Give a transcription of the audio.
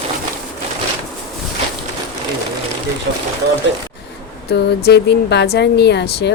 তো যেদিন বাজার নিয়ে আসে।